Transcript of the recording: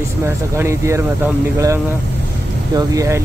इसमें से घनी देर में तो हम निकलेंगे, क्योंकि।